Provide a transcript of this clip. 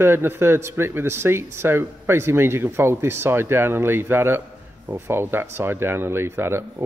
Third and a third split with a seat, so basically means you can fold this side down and leave that up, or fold that side down and leave that up.